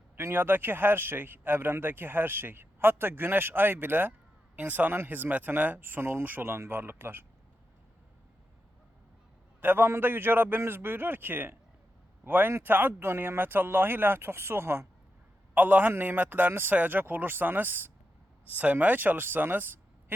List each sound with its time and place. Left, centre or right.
0.2 s speech: right
9.6 s speech: right